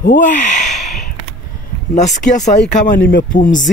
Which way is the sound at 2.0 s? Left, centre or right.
Left.